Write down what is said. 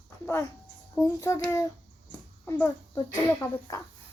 한번 몬스터들 한번 무찔러 가볼까?